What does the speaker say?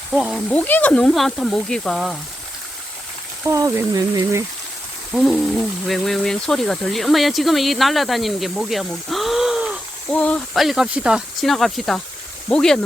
와, 모기가 너무 많다, 모기가. 와, 웽웽웽웽. 어머, 웽웽웽 소리가 들리. 어머야, 지금 이 날아다니는 게 모기야, 모기. 와, 빨리 갑시다. 지나갑시다. 모기가.